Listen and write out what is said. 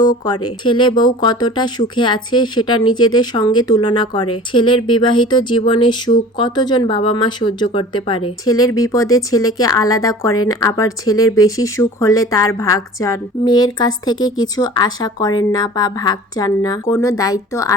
করে। ছেলে বউ কতটা সুখে আছে সেটা নিজেদের সঙ্গে তুলনা করে। ছেলের বিবাহিত জীবনে সুখ কতজন বাবা মা সহ্য করতে পারে? ছেলের বিপদে ছেলেকে আলাদা করেন, আবার ছেলের বেশি সুখ হলে তার ভাগ চান। মেয়ের কাছ থেকে কিছু আশা করেন না বা ভাগ চান না, কোনো দায়িত্ব।